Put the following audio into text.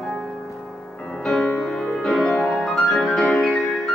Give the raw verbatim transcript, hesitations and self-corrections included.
(no speech)